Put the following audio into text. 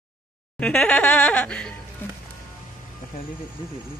Okay, leave it, leave it, leave.